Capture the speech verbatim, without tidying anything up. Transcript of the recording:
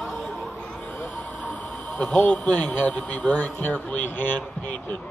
The whole thing had to be very carefully hand-painted.